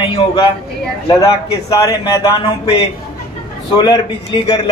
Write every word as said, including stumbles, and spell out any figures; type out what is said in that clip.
नहीं होगा। लद्दाख के सारे मैदानों पे सोलर बिजली घर।